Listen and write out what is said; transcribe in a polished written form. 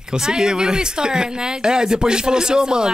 Conseguimos, né? Aí eu vi o story, né? É, depois a gente falou assim, ô, mano,